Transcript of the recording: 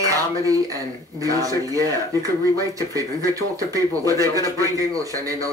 Comedy and music. Comedy, yeah. You could relate to people. You could talk to people that don't speak English and they know.